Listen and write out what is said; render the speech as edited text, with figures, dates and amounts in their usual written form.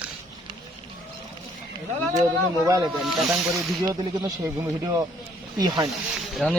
Video যদি মোবাইলে দেন, pattern করে ভিডিও দিলে কিন্তু সেই ভিডিও ই হয় না।